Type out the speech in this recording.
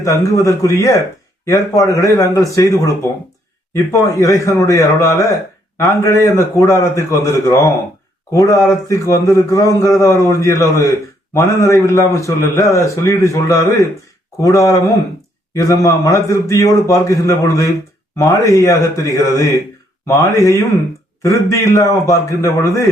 தங்குவதற்குரிய ஏற்பாடுகளை நாங்கள் செய்து கொடுப்போம். இப்போ இறைவனுடைய அருளால நாங்களே அந்த கூடாரத்துக்கு வந்திருக்கிறோம். கூடாரத்துக்கு வந்திருக்கிறோங்கிறத அவர் ஒரு மன நிறைவு இல்லாம சொல்லல, அதை சொல்லிட்டு சொல்றாரு. கூடாரமும் இது நம்ம மன திருப்தியோடு பார்க்கின்ற பொழுது மாளிகையாக தெரிகிறது. மாளிகையும் திருப்தி இல்லாம பார்க்கின்ற பொழுது.